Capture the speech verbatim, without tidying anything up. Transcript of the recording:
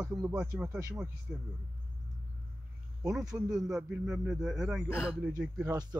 Bakımlı bahçeme taşımak istemiyorum. Onun fındığında bilmem ne de herhangi olabilecek bir hastalık.